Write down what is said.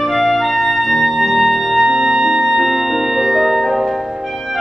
(no speech)